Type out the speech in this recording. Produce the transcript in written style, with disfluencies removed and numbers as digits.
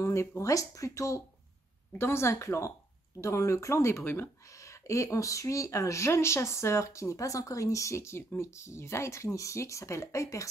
On reste plutôt dans un clan, dans le clan des Brumes, et on suit un jeune chasseur qui n'est pas encore initié, mais qui va être initié, qui s'appelle Œil.